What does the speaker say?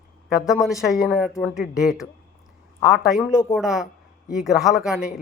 పెద్ద మనిషి అయినటువంటి డేట్, ఆ టైంలో కూడా ఈ గ్రహాలు కానీ.